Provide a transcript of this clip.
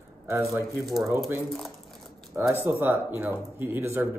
as like people were hoping. But I still thought, you know, he deserved to